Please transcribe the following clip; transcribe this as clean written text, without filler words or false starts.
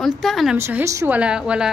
قلت أنا مش ههش ولا.